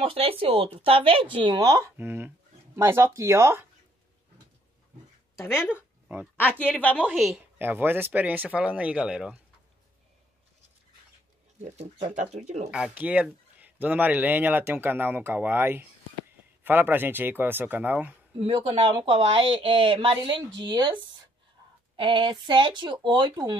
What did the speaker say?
Mostrar esse outro. Tá verdinho, ó. Mas ó aqui, ó. Tá vendo? Pronto. Aqui ele vai morrer. É a voz da experiência falando aí, galera, ó. Eu tenho que plantar tudo de novo. Aqui é Dona Marilene, ela tem um canal no Kwai. Fala pra gente aí qual é o seu canal. Meu canal no Kwai é Marilene Dias, 781.